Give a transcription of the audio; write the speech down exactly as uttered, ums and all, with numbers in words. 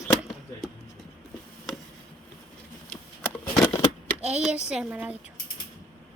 에이에스엠알 하겠죠.